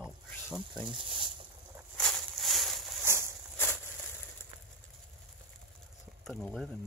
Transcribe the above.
Oh, there's something living.